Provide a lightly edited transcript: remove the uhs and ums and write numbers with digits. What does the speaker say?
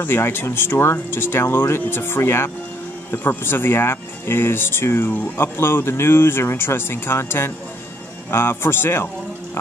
The iTunes Store. Just download it. It's a free app. The purpose of the app is to upload the news or interesting content for sale.